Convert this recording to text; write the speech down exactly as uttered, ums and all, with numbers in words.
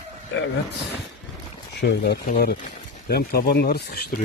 Evet. Şöyle arkaları hem tabanları sıkıştırıyor.